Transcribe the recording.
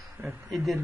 Evet, Edirne.